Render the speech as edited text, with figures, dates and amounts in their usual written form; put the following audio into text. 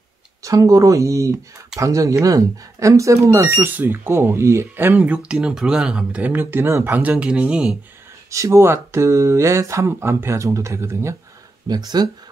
참고로 이 방전기는 M7만 쓸 수 있고 이 M6D는 불가능합니다. M6D는 방전 기능이 15W에 3A 정도 되거든요. Max.